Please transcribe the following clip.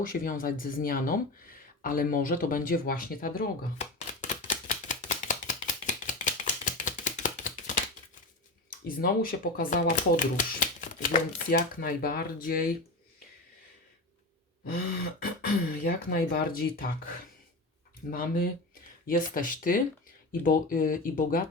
Się wiązać ze zmianą, ale może to będzie właśnie ta droga. I znowu się pokazała podróż, więc jak najbardziej tak. Mamy, jesteś ty i bogaty.